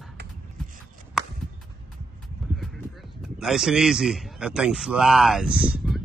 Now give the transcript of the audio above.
Nice and easy. That thing flies.